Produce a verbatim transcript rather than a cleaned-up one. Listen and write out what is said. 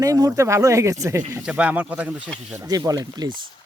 এই মুহূর্তে ভালো হয়ে গেছে। আচ্ছা ভাই, আমার কথা কিন্তু শেষ হয়েছে না। জি বলেন প্লিজ।